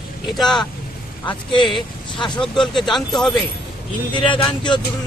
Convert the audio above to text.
এটা আজকে শাসক দলকে জানতে হবে। ইন্দিরা গান্ধীও।